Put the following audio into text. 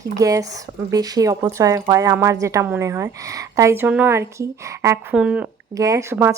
Gas বেশি অপচয় হয় আমার যেটা মনে হয়। তাই জন্য আর কি এখন গ্যাস।